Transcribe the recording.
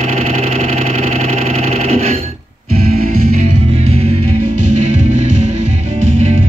(no speech)